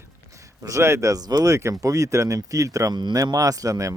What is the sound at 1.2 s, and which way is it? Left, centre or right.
Speech, right.